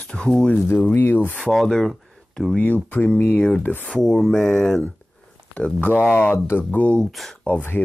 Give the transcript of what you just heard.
Who is the real father, the real premier, the foreman, the god, the goat of hip.